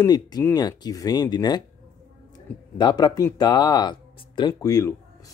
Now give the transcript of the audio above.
Canetinha que vende, né? Dá para pintar tranquilo.